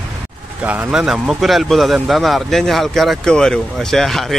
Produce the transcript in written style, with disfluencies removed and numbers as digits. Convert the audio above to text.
കാണാൻ നമുക്കൊരു അത്ഭുതം. അതെന്താണെന്ന് അറിഞ്ഞു കഴിഞ്ഞാൽ ആൾക്കാരൊക്കെ വരും. പക്ഷെ.